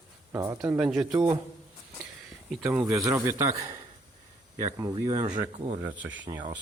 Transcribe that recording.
No, a ten będzie tu. I to mówię, zrobię tak, jak mówiłem, że kurde, coś nie.